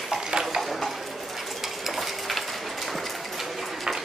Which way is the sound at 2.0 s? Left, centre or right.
Centre.